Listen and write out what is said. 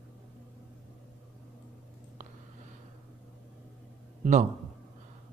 Não.